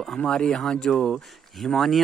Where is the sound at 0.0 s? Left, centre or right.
Centre.